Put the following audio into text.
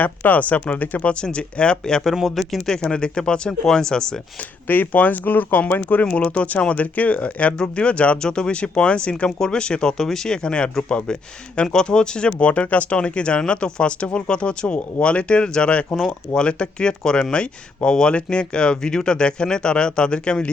অ্যাপটা আছে, আপনারা দেখতে পাচ্ছেন যে অ্যাপের মধ্যে কিন্তু এখানে দেখতে পাচ্ছেন পয়েন্টস আছে। তো এই পয়েন্টসগুলোর কম্বাইন করে মূলত হচ্ছে আমাদেরকে অ্যাড্রপ দিবে। যার যত বেশি পয়েন্টস ইনকাম করবে সে তত বেশি এখানে অ্যাড্রপ পাবে। এখন কথা হচ্ছে যে বটের কাজটা অনেকেই জানে না। তো first of all কথা হচ্ছে ওয়ালেটের যারা এখনও ওয়ালেটটা ক্রিয়েট করেন নাই বা ওয়ালেট নিয়ে ভিডিওটা দেখেন নাই, তাদেরকে আমি